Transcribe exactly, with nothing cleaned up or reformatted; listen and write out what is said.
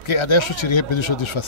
Che adesso ci riempie di soddisfazione.